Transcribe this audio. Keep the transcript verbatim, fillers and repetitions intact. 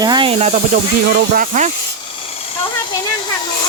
ให้นะท่านผู้ชมที่เคารพรักฮะ เขาให้ไปนั่งทางโน้น